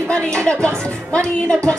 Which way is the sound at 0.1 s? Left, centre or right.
Centre.